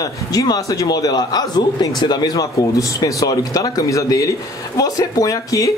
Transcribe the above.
De massa de modelar azul, tem que ser da mesma cor do suspensório que está na camisa dele. Você põe aqui.